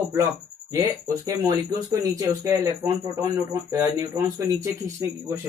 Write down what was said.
Block, ये उसके molecules को नीचे, उसके electron, proton, neutrons को नीचे खींचने की कोशिश।